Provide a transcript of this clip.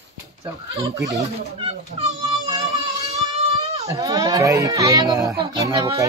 Kumkidung. Kai kena, anga bo kai.